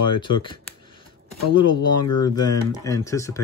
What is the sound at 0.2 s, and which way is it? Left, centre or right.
Speech, centre.